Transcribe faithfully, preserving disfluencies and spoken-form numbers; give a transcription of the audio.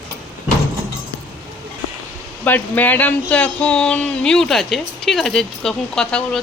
But madam তো এখন mute আছে, ঠিক আছে, কখন কথা বলবো।